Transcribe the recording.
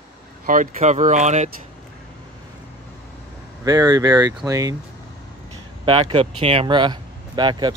Hard cover on it. Very, very clean. Backup camera, backup